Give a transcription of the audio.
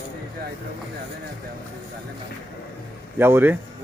ಯಾವ ಊರಿ?